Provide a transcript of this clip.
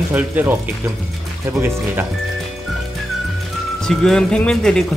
절대로 없게끔 해보겠습니다. 지금 팩맨들이.